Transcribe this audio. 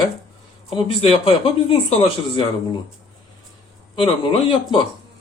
Ama biz de yapa yapa biz de ustalaşırız yani bunu. Önemli olan yapmak.